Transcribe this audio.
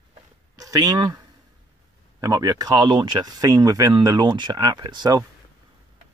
Theme. There might be a car launcher theme within the launcher app itself.